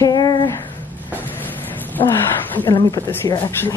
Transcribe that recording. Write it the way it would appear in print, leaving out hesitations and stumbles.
Chair. Let me put this here actually.